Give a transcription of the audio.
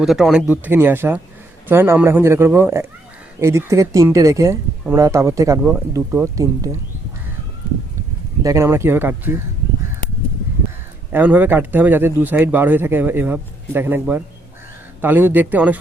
কবুতরটা অনেক দূর থেকে নিয়ে আসা। চলেন আমরা এখন যেটা করবো, এই দিক থেকে তিনটে রেখে আমরা তারপর থেকে কাটবো, দুটো তিনটে। দেখেন আমরা কীভাবে কাটছি। এমনভাবে কাটতে হবে যাতে দু সাইড বার হয়ে থাকে এভাবে। দেখেন একবার, তাহলে কিন্তু দেখতে অনেক।